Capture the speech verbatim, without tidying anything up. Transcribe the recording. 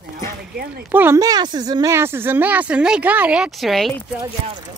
Now and again, they Well, a mass is a mass is a mass, and they got x-ray. They dug out of it.